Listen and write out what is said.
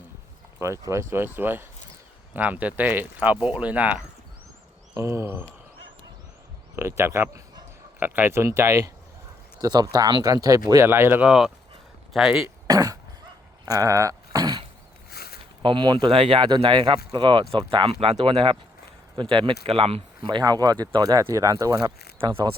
สวยสวยสวยสวย งามเต้ๆขาวโบ๊ะเลยนะ โอ้ สวยจัดครับ ใครสนใจ จะสอบถามการใช้ปุ๋ยอะไรแล้วก็ ใช้ ฮอร์โมนตัวไหนยาตัวไหนครับ แล้วก็สอบถามร้านตัวนะครับ สนใจเม็ดกระหลำใบเฮาก็ติดต่อได้ที่ร้านตะวันครับทั้งสอง